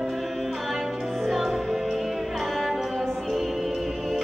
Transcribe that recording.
Find yourself here ever.